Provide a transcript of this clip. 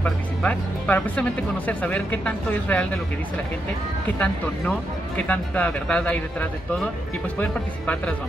Participar para precisamente conocer, saber qué tanto es real de lo que dice la gente, qué tanto no, qué tanta verdad hay detrás de todo y pues poder participar tras.